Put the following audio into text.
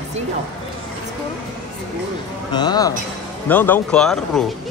Assim, ó. Escuro. Escuro. Ah, não, dá um claro.